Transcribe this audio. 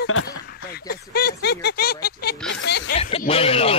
By guessing your correct age. Wait a minute.